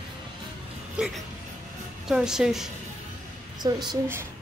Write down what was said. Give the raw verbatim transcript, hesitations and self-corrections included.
Sorry, Sush. Sorry, Sush.